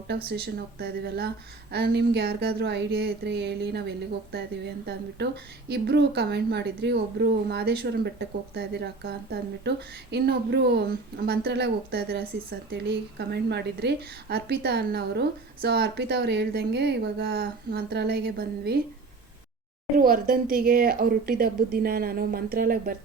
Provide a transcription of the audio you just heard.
Out of station ಹೋಗ್ತಾ ಇದೀವಲ್ಲ, ನಿಮ್ಗೆ ಯಾರಿಗಾದ್ರೂ ಐಡಿಯಾ ಇದ್ದರೆ ಹೇಳಿ, ನಾವು ಎಲ್ಲಿಗೆ ಹೋಗ್ತಾ ಇದ್ದೀವಿ ಅಂತ ಅಂದ್ಬಿಟ್ಟು ಇಬ್ಬರು ಕಮೆಂಟ್ ಮಾಡಿದ್ರಿ. ಒಬ್ಬರು ಮಹದೇಶ್ವರನ ಬೆಟ್ಟಕ್ಕೆ ಹೋಗ್ತಾ ಇದ್ದೀರಾ ಅಕ್ಕ ಅಂತ ಅಂದ್ಬಿಟ್ಟು, ಇನ್ನೊಬ್ಬರು ಮಂತ್ರಾಲಯಕ್ಕೆ ಹೋಗ್ತಾ ಇದ್ದೀರಾ ಸಿಸ್ ಅಂತೇಳಿ ಕಮೆಂಟ್ ಮಾಡಿದ್ರಿ, ಅರ್ಪಿತಾ ಅನ್ನೋರು. ಸೊ ಅರ್ಪಿತಾ ಅವ್ರು ಹೇಳ್ದಂಗೆ ಇವಾಗ ಮಂತ್ರಾಲಯಕ್ಕೆ ಬಂದ್ವಿ. ವರ್ಧಂತಿಗೆ ಅವ್ರು ಹುಟ್ಟಿದ ಹಬ್ಬದ ದಿನ ನಾನು ಮಂತ್ರಾಲಯಕ್ಕೆ.